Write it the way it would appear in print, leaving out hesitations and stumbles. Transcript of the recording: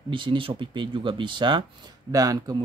Di sini ShopeePay juga bisa, dan kemudian